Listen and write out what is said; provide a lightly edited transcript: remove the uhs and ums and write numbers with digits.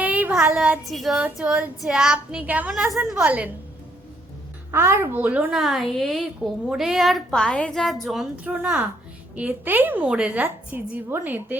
এই ভালো আছি গো, চলছে। আপনি কেমন আছেন বলেন? আর বলো না, এই কোমরে আর পায়ে যা যন্ত্রণা, এতেই মরে যাচ্ছি, জীবন এতেই।